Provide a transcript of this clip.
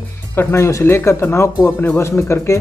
कठिनाइयों से लेकर तनाव को अपने वश में करके।